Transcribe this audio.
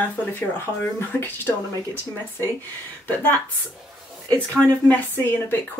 Careful if you're at home because you don't want to make it too messy. But it's kind of messy and a bit